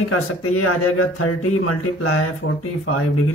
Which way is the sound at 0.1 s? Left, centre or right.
Left.